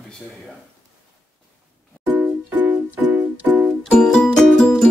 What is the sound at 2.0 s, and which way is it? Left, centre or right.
Music, right.